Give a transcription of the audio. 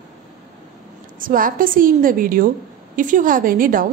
So after seeing the video, if you have any doubts,